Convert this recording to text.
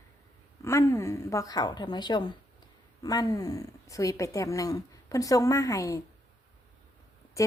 มันบ่เข้าท่านผู้ชม มันสุยไปแต้มหนึ่งเพิ่นส่งมาให้